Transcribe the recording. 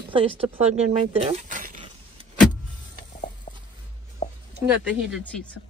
Place to plug in right there. You got the heated seats, of